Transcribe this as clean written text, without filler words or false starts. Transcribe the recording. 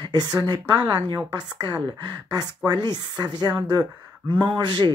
Et ce n'est pas l'agneau pascal. Pasqualis, ça vient de manger.